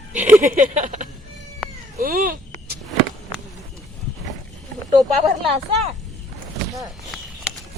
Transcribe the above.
टोपा भरला असा.